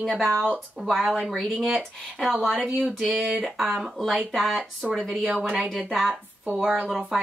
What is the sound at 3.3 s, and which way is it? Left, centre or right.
Speech, centre.